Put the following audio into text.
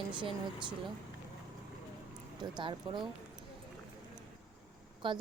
Tension হচ্ছিলো। তো তারপরেও।